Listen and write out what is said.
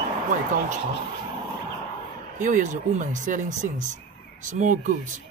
Waigaoqiao. Here is a woman selling things, small goods.